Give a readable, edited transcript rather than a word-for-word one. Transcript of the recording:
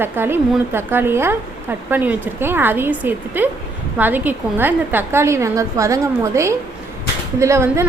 தக்காளி 3 தக்காளியை கட் பண்ணி வச்சுருக்கேன். அதையும் சேர்த்துட்டு வதக்கிக்கோங்க. இந்த தக்காளி வதங்கும் போதே இதில் வந்து.